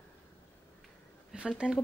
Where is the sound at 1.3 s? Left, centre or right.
Centre.